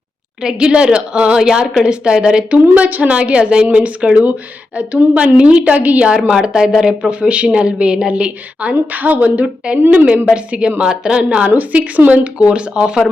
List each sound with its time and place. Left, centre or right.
0.4 s a woman's voice: centre
2.5 s a woman's voice: right
6.1 s a woman's voice: centre
7.1 s a woman's voice: right
10.2 s a woman's voice: centre
11.4 s a woman's voice: right